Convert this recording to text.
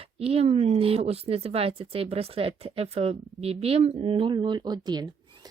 І ось називається цей браслет FLBB 001.